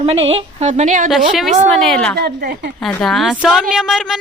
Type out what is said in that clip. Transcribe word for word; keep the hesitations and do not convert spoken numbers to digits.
ಮನೆ ಅವ್ರ ಮನೆ ಯಾವ್ದು? ಲಕ್ಷ್ಮಿ ಮಿಸ್ ಮನೆ ಅಲ್ಲ? ಅದಾ ಸೌಮ್ಯಮ್ಮರ್ ಮನೆ.